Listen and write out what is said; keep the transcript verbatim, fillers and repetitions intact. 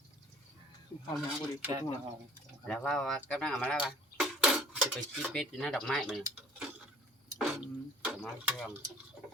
เขายังบ่ได้แก้เอา แล้วว่าว่ากำลังเอามาแล้วว่าจะไปชีดเบ็ดอยู่หน้าดอกไม้มัน อืม ผมมาเครื่อง